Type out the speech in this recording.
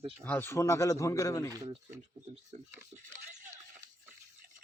হ্যাঁ, সোনা খেলে ধন করে হবে নাকি? 40, 45, 46, 47।